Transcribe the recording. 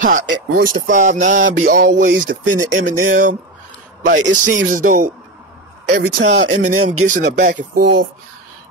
How Royce da 5'9" be always defending Eminem. Like, it seems as though every time Eminem gets in the back and forth,